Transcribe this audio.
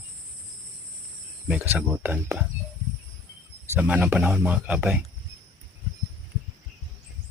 May kasagutan pa. Sama ng panahon, mga kabay.